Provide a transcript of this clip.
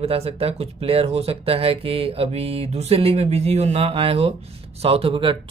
बता सकता। कुछ प्लेयर हो सकता है कि अभी दूसरे लीग में बिजी हो, ना आए हो। South Africa.